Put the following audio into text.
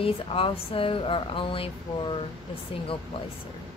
These also are only for the single placer.